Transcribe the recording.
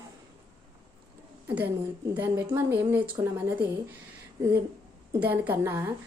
దాన్ని బట్టి మనం ఏం నేర్చుకున్నాం అన్నది దానికన్నా.